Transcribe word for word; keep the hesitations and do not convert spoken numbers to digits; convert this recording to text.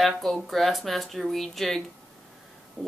Tackle Grassmaster Weed Jig.